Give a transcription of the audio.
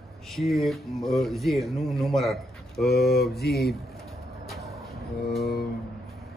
Și zi, nu numărat, zi.